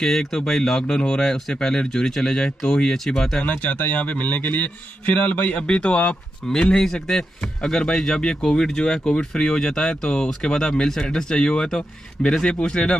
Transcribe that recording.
कि एक तो भाई लॉकडाउन हो रहा है, उससे पहले रजौरी चले जाए तो ही अच्छी बात है। आना चाहता है यहाँ पे मिलने के लिए। फिलहाल भाई अभी तो आप मिल नहीं सकते, अगर भाई जब ये कोविड जो है कोविड फ्री हो जाता है तो उसके बाद आप मिल सकते। एड्रेस चाहिए हुआ है तो मेरे से पूछ लेना।